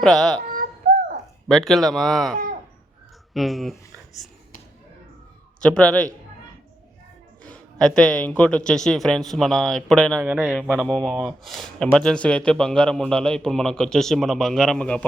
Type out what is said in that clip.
రా బయటకు వెళ్దామా? చెప్పురా రే. అయితే ఇంకోటి వచ్చేసి ఫ్రెండ్స్, మన ఎప్పుడైనా కానీ మనము ఎమర్జెన్సీ అయితే బంగారం ఉండాలి. ఇప్పుడు మనకు వచ్చేసి మన బంగారం.